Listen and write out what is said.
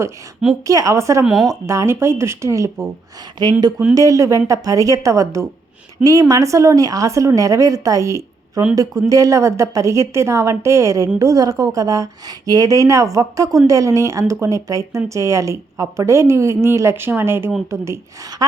ముఖ్య అవసరమో దానిపై దృష్టి నిలుపు. రెండు కుందేళ్లు వెంట పరిగెత్తవద్దు. నీ మనసులోని ఆశలు నెరవేరుతాయి. రెండు కుందేళ్ల వద్ద పరిగెత్తినావంటే రెండూ దొరకవు కదా. ఏదైనా ఒక్క కుందేలుని అందుకునే ప్రయత్నం చేయాలి. అప్పుడే నీ లక్ష్యం అనేది ఉంటుంది.